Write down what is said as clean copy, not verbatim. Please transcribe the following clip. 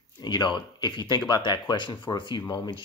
You know, if you think about that question for a few moments,